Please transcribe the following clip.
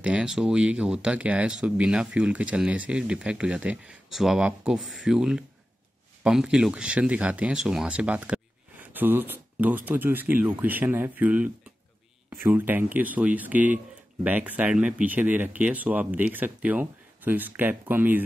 हैं। सो ये होता क्या है, सो बिना फ्यूल के चलने से डिफेक्ट हो जाते हैं। सो अब आपको फ्यूल पंप की लोकेशन दिखाते हैं, सो वहाँ से बात कर। सो दोस्तों जो इसकी लोकेशन है फ्यूल टैंक की, सो इसके बैक साइड में पीछे दे रखी है, सो आप देख सकते हो। सो इस कैप को हम